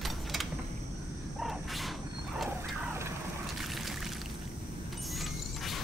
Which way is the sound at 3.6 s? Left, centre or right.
Centre.